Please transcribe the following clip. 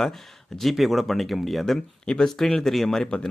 GPay கூட பண்ணிக்க முடியாது. இப்போ ஸ்க்ரீனில் தெரியுற மாதிரி பார்த்தீங்கன்னா.